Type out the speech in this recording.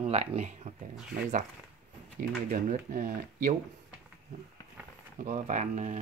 Lạnh này hoặc là máy giặt, những nơi đường nước yếu, có van.